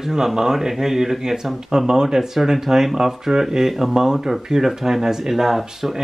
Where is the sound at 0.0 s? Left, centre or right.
Centre.